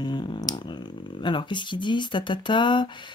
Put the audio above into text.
Alors, qu'est-ce qu'ils disent? Tatata.